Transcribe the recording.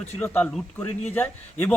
ছিল তা লুট করে নিয়ে যায় এবং।